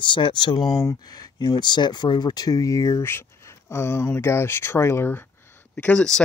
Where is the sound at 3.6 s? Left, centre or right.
Left.